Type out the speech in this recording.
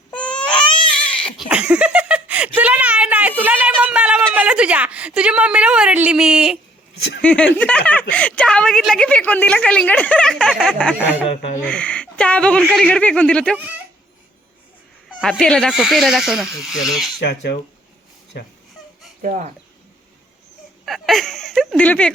तुला नाही, नाही, तुला नाही, मम्माला, मम्माला, तुझ्या मम्मीला ओरडली मी. चहा बघितला की फेकून दिला कलिंगड. चहा बघून कलिंगड फेकून दिलं तो. हा, पेला दाखव, पेला दाखव ना. चलो, चा चा चा. दिलं फेकून.